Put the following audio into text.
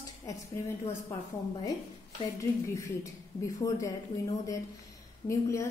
Experiment was performed by Frederick Griffith. Before that, we know that nucleus.